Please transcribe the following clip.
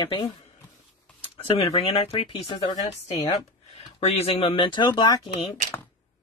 So I'm going to bring in our three pieces that we're going to stamp. We're using Memento Black ink.